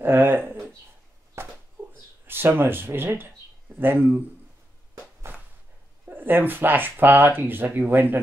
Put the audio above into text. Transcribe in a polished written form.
Summers, is it? Them flash parties that you went.